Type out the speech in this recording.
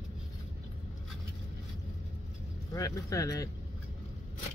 Right beside it.